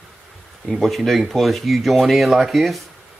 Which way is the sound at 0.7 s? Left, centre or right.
Centre.